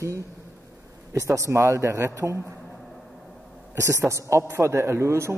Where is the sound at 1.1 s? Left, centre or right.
Right.